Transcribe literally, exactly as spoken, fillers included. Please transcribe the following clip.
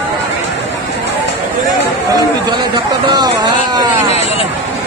জলে ঝাপটা দাও। হ্যাঁ।